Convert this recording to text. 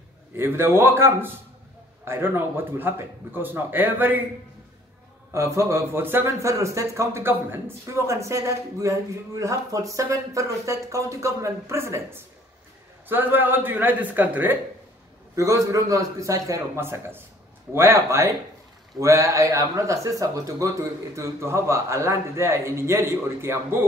If the war comes, I don't know what will happen, because now every 47 federal state county governments, people can say that we will have 47 federal state county government presidents. So that's why I want to unite this country, because we don't want such kind of massacres, whereby where I am not accessible to go to have a land there in Nyeri or Kiambu.